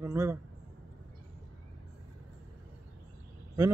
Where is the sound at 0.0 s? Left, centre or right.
Centre.